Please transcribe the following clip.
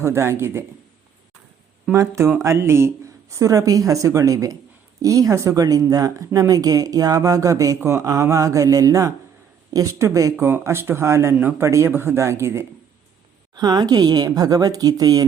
ಬಹುದಾಗಿದೆ. ಮತ್ತು ಅಲ್ಲಿ ಸುರಭಿ ಹಸುಗಳಿವೆ. ಈ ಹಸುಗಳಿಂದ ನಮಗೆ ಯಾವಾಗ ಬೇಕೋ ಆವಾಗಲೆಲ್ಲ ಎಷ್ಟು ಬೇಕೋ ಅಷ್ಟು ಹಾಲನ್ನು ಪಡೆಯಬಹುದಾಗಿದೆ. ಹಾಗೆಯೇ ಭಗವದ್ಗೀತೆಯಲ್ಲಿ.